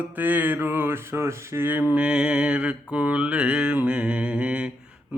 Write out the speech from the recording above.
তেরো শশী মেয়ের কোলে মেয়ে।